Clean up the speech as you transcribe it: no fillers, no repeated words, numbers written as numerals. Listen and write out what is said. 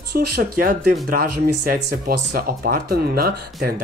Cu șachete v draža mesece pose opartă na.